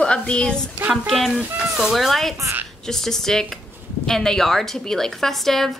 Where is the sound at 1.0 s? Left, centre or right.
Centre.